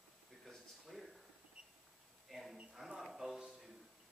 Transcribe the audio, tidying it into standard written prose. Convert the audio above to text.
Because it's clear. And I'm not opposed to.